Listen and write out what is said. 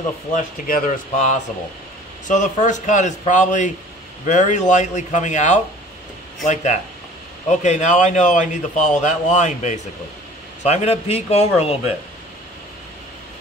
The flesh together as possible. So the first cut is probably very lightly coming out like that. Okay, now I know I need to follow that line basically. So I'm going to peek over a little bit.